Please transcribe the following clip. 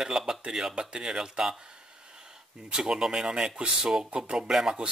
Per la batteria in realtà secondo me non è questo problema così.